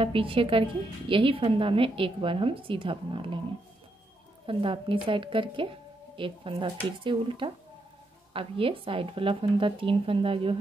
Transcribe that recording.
पीछे करके यही फंदा में एक बार हम सीधा बना लेंगे। फंदा अपनी साइड करके एक फंदा फिर से उल्टा। अब ये साइड वाला फंदा 3 फंदा जो है।